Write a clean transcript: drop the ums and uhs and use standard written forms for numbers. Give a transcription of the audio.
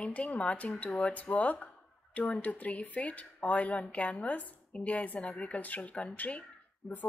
Painting Marching Towards Work, 2 into 3 feet, oil on canvas. India is an agricultural country. Before